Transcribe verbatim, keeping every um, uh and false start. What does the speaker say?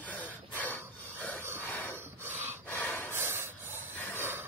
(no speech)